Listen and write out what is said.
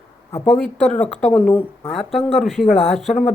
ಅಪವಿತ್ರ ರಕ್ತವನ್ನು ಮಾತಂಗ ಋಷಿಗಳ ಆಶ್ರಮದ.